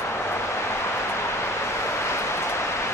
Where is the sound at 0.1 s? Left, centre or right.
Left.